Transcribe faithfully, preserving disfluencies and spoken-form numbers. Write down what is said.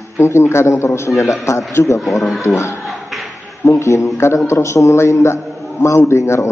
Mungkin kadang torang so nyanda taat juga pa orang tua. Mungkin kadang torang so mulai nda mau dengar.